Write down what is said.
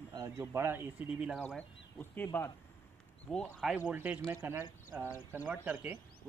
जो बड़ा ACDB लगा हुआ है, उसके बाद वो हाई वोल्टेज में कन्वर्ट करके।